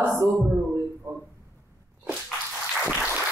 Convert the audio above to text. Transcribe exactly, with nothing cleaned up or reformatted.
Добрую улыбку.